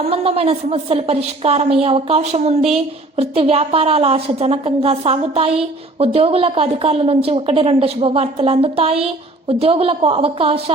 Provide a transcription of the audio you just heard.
సంబంధమైన సమస్యలు పరిష్కారమయ్యే అవకాశం ఉంది. వృత్తి వ్యాపారాలు ఆశాజనకంగా సాగుతాయి. ఉద్యోగులకు అధికారుల నుంచి 1-2 శుభవార్తలు అందుతాయి. ఉద్యోగులకు అవకాశాలు.